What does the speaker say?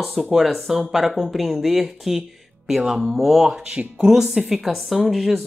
Nosso coração para compreender que, pela morte e crucificação de Jesus,